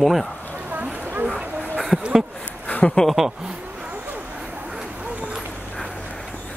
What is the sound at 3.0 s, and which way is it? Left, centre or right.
Speech, centre.